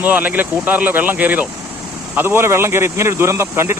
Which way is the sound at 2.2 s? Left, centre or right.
Right.